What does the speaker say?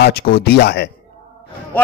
को दिया है।